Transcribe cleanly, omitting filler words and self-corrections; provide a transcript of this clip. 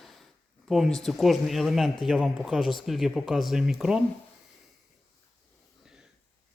Повністю кожний елемент я вам покажу, скільки показує мікрон.